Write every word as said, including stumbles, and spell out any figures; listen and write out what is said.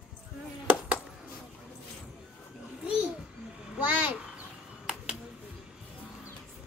Three. One.